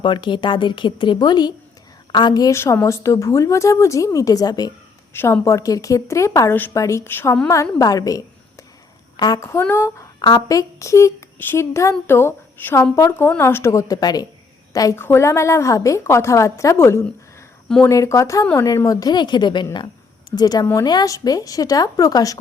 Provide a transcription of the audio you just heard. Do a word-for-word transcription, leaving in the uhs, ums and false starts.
সম্পর্কে তাদের ক্ষেত্রে বলি, আগের সমস্ত ভুল বোঝাবুঝি মিটে যাবে। সম্পর্কের ক্ষেত্রে পারস্পরিক সম্মান বাড়বে। এখনও আপেক্ষিক সিদ্ধান্ত সম্পর্ক নষ্ট করতে পারে, তাই খোলামেলাভাবে কথাবার্তা বলুন। মনের কথা মনের মধ্যে রেখে দেবেন না, যেটা মনে আসবে সেটা প্রকাশ।